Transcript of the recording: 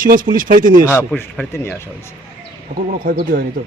Shibganj police ফাঁড়িতে নিয়ে এসেছে। হ্যাঁ, পুলিশ ফাঁড়িতে নিয়ে আসা হয়েছে। কোনো ক্ষয়ক্ষতি হয়নি তো?